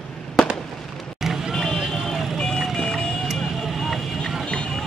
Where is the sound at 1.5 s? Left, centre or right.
Centre.